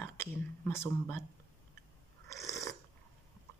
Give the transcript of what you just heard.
Akin, masumbat.